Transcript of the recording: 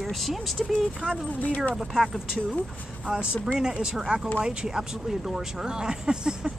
Seems to be kind of the leader of a pack of two. Sabrina is her acolyte. She absolutely adores her.